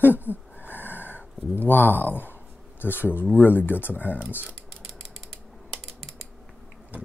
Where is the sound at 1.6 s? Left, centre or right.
Left.